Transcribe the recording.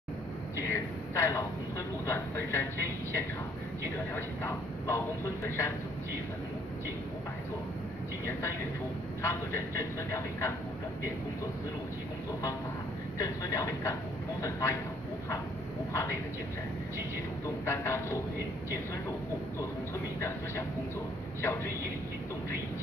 近日，在老红村路段坟山迁移现场，记者了解到，老红村坟山总计坟墓近500座。今年3月初，岔河镇镇村两委干部转变工作思路及工作方法，镇村两委干部充分发扬不怕苦、不怕累的精神，积极主动担当作为，进村入户，做通村民的思想工作，晓之以理，动之以情。